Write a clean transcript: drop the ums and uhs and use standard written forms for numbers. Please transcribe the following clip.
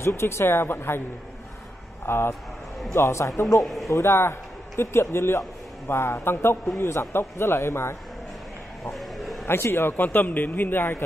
Giúp chiếc xe vận hành ở giải tốc độ tối đa, tiết kiệm nhiên liệu và tăng tốc cũng như giảm tốc rất là êm ái. Anh chị quan tâm đến Hyundai.